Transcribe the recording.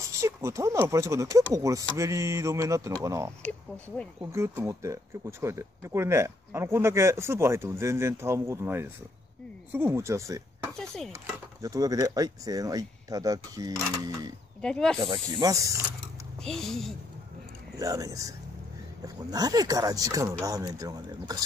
スチック、単なるプラスチックで結構これ滑り止めになってるのかな。結構すごいね。こうギュッと持って、結構近いで。で、これね、こんだけスープが入っても全然たわむことないです。うん。すごい持ちやすい。持ちやすいね。じゃあ、というわけで、はい、せーの、はい、いただきます。いただきます。ラーメンです。やっぱこう鍋から直のラーメンっていうのがね、昔。